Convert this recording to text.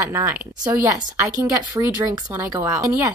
At 9. So yes, I can get free drinks when I go out. And yes,